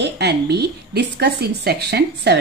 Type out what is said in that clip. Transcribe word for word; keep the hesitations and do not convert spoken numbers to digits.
And B discussed in section seven.